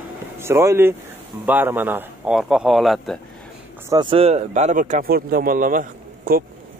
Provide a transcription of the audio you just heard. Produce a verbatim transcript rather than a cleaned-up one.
Chiroyli bar mana orqa holati. Qisqasi, baribir komfort tomonlama ko'p.